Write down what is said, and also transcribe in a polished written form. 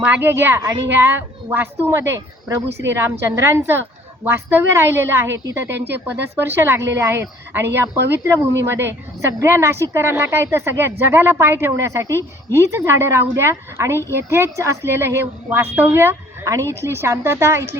मागे घ्या आणि ह्या वास्तूमध्ये प्रभू श्री रामचंद्रांचं वास्तव्य राहिलेलं आहे, तिथं त्यांचे पदस्पर्श लागलेले आहेत आणि या पवित्र भूमीमध्ये सगळ्या नाशिककरांना काय तर सगळ्या जगाला पाय ठेवण्यासाठी हीच झाडं राहू द्या आणि येथेच असलेलं हे वास्तव्य आणि इथली शांतता, इथली.